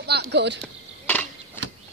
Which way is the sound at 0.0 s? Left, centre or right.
Right.